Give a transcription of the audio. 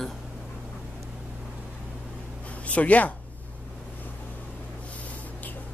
So yeah.